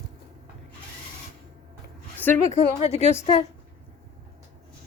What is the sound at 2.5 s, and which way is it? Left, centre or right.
Speech, left.